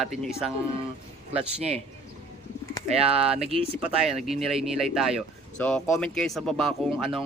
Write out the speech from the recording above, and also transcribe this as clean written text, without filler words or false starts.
Natin yung isang clutch niya eh. Kaya nag-iisip pa tayo, nagninilay-nilay tayo. So comment kayo sa baba kung anong